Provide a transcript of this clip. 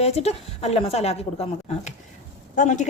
തേച്ചിട്ട് നല്ല മസാല ആക്കി കൊടുക്കാം നമുക്ക്. അതാ നോക്കി.